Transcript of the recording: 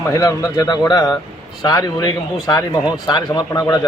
మహిళలందరి చేత కూడా సారి ఊరేగింపు, సారి సమర్పణ కూడా.